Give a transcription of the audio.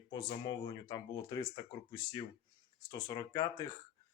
По замовленню там було 300 корпусів 145-х.